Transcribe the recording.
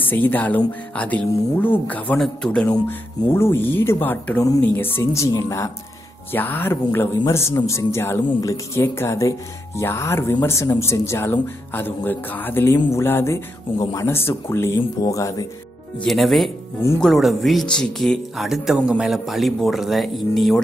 செய்தாலும் அதில் முழு கவனத்துடனும் முழு ஈடுபாட்டுடனும் நீங்கள் செஞ்சீங்கன்னா யார் உங்களை விமர்சனம் செஞ்சாலும் உங்களுக்கு கேட்காது. யார் விமர்சனம் செஞ்சாலும் அது உங்கள் காதுலேயும் உழாது, உங்கள் மனசுக்குள்ளேயும் போகாது. எனவே உங்களோட வீழ்ச்சிக்கு அடுத்தவங்க மேலே பழி போடுறத இன்னியோட